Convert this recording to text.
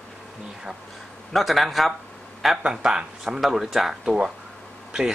นี่ครับ นอกจากนั้นครับ แอปต่างๆ สามารถดาวน์โหลดได้จากตัว Play